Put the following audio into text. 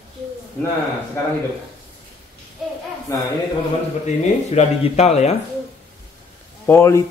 Nah, sekarang hidup. Nah, ini teman-teman seperti ini sudah digital ya.